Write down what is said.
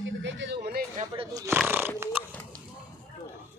कही जो मने ठा पड़े तू।